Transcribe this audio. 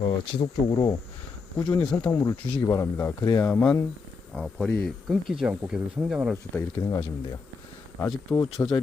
지속적으로 꾸준히 설탕물을 주시기 바랍니다. 그래야만 벌이 끊기지 않고 계속 성장을 할 수 있다, 이렇게 생각하시면 돼요. 아직도 저 자리.